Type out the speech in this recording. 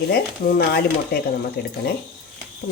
3-4 മുട്ടയൊക്കെ നമുക്ക് എടുക്കണേ. അപ്പം